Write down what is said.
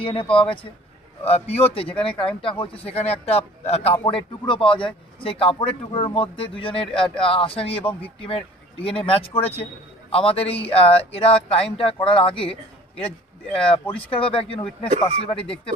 DNA পাওয়া গেছে। পিওতে যেখানে ক্রাইমটা হয়েছে সেখানে একটা কাপড়ের টুকরো পাওয়া যায়। সেই কাপড়ের টুকরোর মধ্যে দুজনের আসামি এবং ভিকটিমের ডিএনএ ম্যাচ করেছে। আমাদের এই এরা ক্রাইমটা করার আগে এরা পরিষ্কারভাবে একজন উইটনেস পাশের বাড়ি দেখতে।